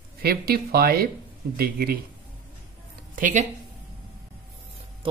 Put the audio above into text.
55 degree, ठीक है। तो।